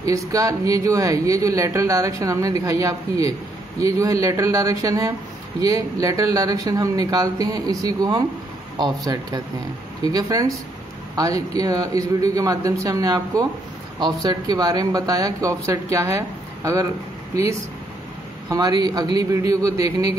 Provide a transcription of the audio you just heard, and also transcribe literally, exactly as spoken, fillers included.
इसका ये जो है, ये जो लेटरल डायरेक्शन हमने दिखाई है आपकी, ये ये जो है लेटरल डायरेक्शन है, ये लेटरल डायरेक्शन हम निकालते हैं, इसी को हम ऑफसेट कहते हैं। ठीक है फ्रेंड्स, आज इस वीडियो के माध्यम से हमने आपको ऑफसेट के बारे में बताया कि ऑफसेट क्या है। अगर प्लीज़ हमारी अगली वीडियो को देखने के।